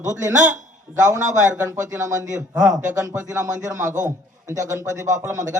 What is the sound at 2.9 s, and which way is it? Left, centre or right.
A man's voice, right.